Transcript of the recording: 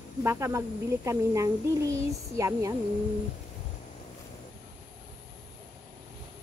Baka magbili kami ng dilis. Yummy, yummy.